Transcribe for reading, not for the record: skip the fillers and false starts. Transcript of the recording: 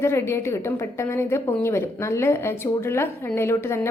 ഇത് റെഡിയായിട്ട് കിട്ടും. പെട്ടെന്ന് തന്നെ ഇത് പൊങ്ങി വരും. നല്ല ചൂടുള്ള എണ്ണയിലോട്ട് തന്നെ.